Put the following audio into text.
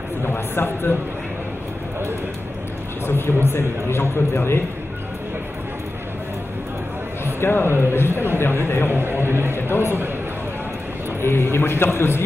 C'est dans la Sarthe, chez Sophie Roussel et Jean-Claude Verlet. Jusqu'à l'an dernier, d'ailleurs en 2014. Et Monitor Closely.